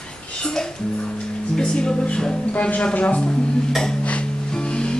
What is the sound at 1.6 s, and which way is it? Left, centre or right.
Speech, centre.